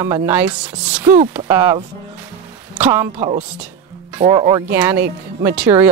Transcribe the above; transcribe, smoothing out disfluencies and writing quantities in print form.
A nice scoop of compost or organic material.